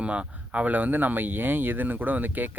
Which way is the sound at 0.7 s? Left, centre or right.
Right.